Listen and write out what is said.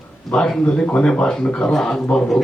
ಭಾಷಣದಲ್ಲಿ ಕೊನೆ ಭಾಷಣಕಾರ ಆಗಬಾರ್ದು.